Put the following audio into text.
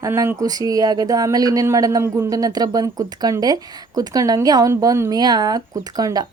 ನಂಗೆ ಖುಷಿ ಆಗೋದು. ಆಮೇಲೆ ಇನ್ನೇನು ಮಾಡೋದು, ನಮ್ಮ ಗುಂಡನ ಹತ್ರ ಬಂದು ಕುತ್ಕೊಂಡೆ. ಕುತ್ಕೊಂಡಂಗೆ ಅವ್ನು ಬಂದು ಮೇಯಾಗಿ ಕುತ್ಕೊಂಡ.